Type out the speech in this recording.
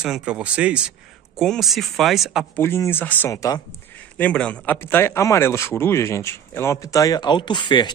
Mostrando para vocês como se faz a polinização, tá? Lembrando, a pitaia amarela choruja, gente, ela é uma pitaia autofértil.